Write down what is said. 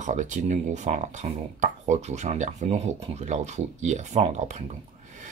好的金针菇放到汤中，大火煮上2分钟后，控水捞出，也放入到盆中。